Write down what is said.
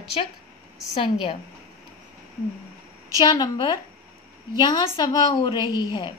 वाचक संज्ञा। 4 नंबर, यहाँ सभा हो रही है।